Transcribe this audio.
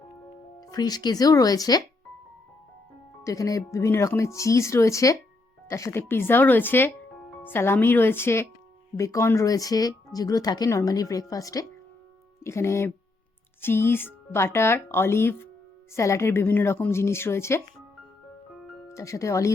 Fridge কেসেও রয়েছে। তো এখানে বিভিন্ন রকমের চিজ রয়েছে, তার সাথে পিৎজাও রয়েছে, সালামি রয়েছে, বেকন রয়েছে, যেগুলো থাকে নর্মালি ব্রেকফাস্টে। এখানে cheese, butter, olive, স্যালাডের বিভিন্ন রকম জিনিস রয়েছে, তার সাথে অলিভ।